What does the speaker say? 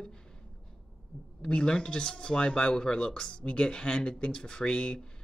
We learn to just fly by with our looks. We get handed things for free.